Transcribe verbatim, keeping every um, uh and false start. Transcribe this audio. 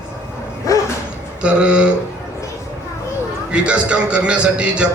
तर विकास काम करण्यासाठी ज्या.